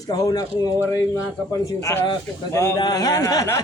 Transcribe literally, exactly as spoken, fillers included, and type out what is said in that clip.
Kahuna ko nga waray makapansin sa ako kagandahan.